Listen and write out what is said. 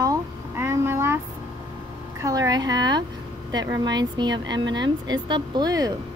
And my last color I have that reminds me of M&M's is the blue.